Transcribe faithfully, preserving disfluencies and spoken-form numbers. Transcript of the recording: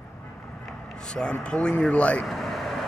So I'm pulling your light.